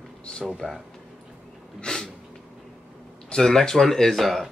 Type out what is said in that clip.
So bad. So the next one is